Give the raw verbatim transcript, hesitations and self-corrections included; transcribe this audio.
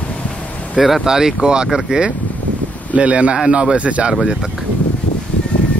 तेरह तारीख को आकर के ले लेना है, नौ बजे से चार बजे तक।